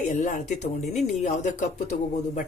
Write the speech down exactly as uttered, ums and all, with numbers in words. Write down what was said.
ಎಲ್ಲ ಅಳತಿ ತೊಗೊಂಡಿನಿ. ನೀವು ಯಾವುದೇ ಕಪ್ಪು ತೊಗೋಬೋದು.